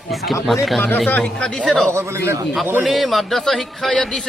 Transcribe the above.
Skip मत करना, देखो। শিক্ষা দিছে তো? আপুনি মাদ্ৰাছা শিক্ষা ইয়াত দিছে।